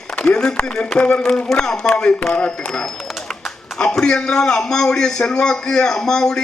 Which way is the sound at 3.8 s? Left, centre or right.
Centre.